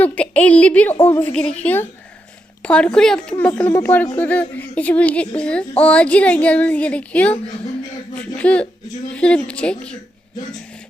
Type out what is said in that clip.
.51 olması gerekiyor. Parkur yaptım. Bakalım o parkuru geçebilecek misiniz? Acilen gelmeniz gerekiyor. Çünkü süre bitecek.